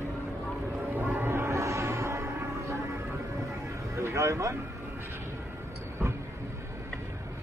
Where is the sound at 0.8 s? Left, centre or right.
Right.